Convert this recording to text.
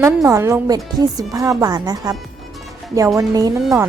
น้องหนอนลงเบ็ดที่ 15 บาทนะครับ เดี๋ยววันนี้น้องหนอน